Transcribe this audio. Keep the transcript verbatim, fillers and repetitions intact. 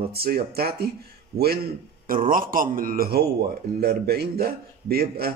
المغناطيسيه بتاعتي، وان الرقم اللي هو ال أربعين ده بيبقى.